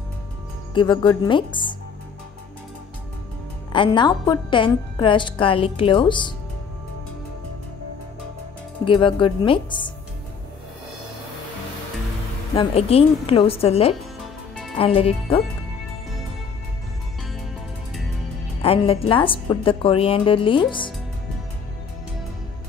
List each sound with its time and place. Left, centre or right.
0.7 s a woman's voice: centre
3.7 s a woman's voice: centre
8.8 s a woman's voice: centre
12.5 s a woman's voice: left
18.6 s a woman's voice: left